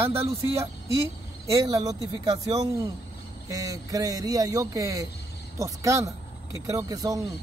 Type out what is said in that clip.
Andalucía y en la lotificación, creería yo que Toscana, que creo que son